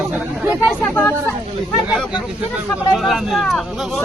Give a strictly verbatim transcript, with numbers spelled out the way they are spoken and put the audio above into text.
Chini supply nosto.